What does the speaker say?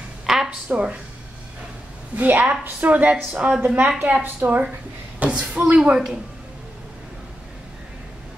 App Store. The App Store that's the Mac App Store is fully working.